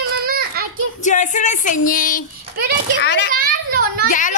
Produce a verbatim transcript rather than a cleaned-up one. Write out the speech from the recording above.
Mamá, hay que... Yo eso lo enseñé. Pero hay que Ahora, jugarlo, ¿no? Ya.